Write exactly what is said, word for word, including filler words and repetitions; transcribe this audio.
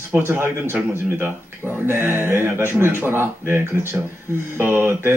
스포츠를 하게 되면 젊어집니다. 어, 네. 왜냐 춤을 춰라. 네, 그렇죠. 어, 때.